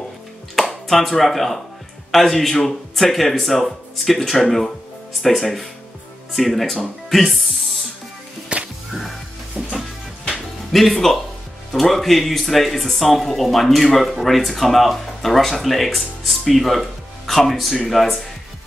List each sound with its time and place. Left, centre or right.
0.6 s speech: centre
7.2 s music: centre
8.5 s music: right
9.6 s music: centre
10.7 s speech: centre